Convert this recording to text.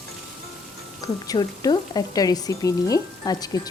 খুব ছোট্ট একটা রেসিপি নিয়ে আজকে।